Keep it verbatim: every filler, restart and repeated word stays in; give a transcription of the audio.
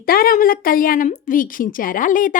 సీతారాముల కళ్యాణం వీక్షించారా లేదా?